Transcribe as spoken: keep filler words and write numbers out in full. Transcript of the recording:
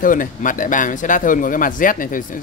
Hơn này, mặt đại bàng nó sẽ đắt hơn, còn cái mặt Z này thì sẽ.